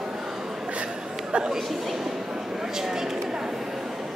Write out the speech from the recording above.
What is she thinking? What's she thinking about?